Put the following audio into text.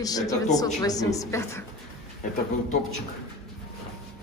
Это топчик был. 1985. Это был топчик.